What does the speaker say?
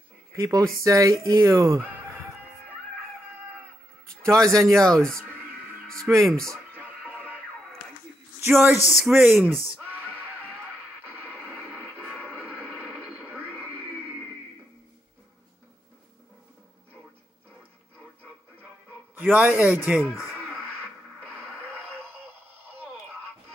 People say ew. Tarzan yells. Screams. George screams. July 18th.